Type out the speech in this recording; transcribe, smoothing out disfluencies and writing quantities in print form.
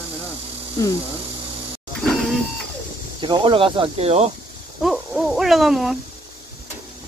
제가 올라가서 할게요. 올라가면.